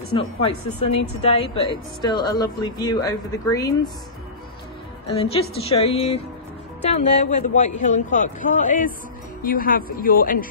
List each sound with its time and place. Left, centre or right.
0.1 s speech: centre
5.0 s speech: centre